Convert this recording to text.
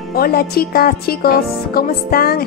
Hola chicas, chicos, ¿cómo están?